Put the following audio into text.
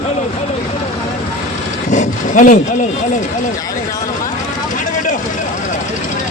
Hello.